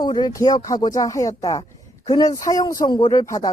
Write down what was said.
를 개혁하고자 하였다. 그는 사형 선고를 받아.